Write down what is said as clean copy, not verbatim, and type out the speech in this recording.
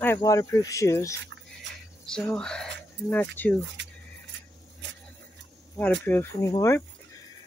I have waterproof shoes, so I'm not too waterproof anymore.